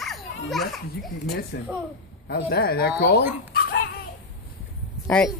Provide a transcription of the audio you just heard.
Yes, because you keep missing. How's that? Is that cold? All right.